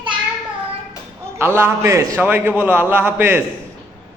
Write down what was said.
আল্লাহ হাফেজ, সবাইকে বলো আল্লাহ হাফেজ।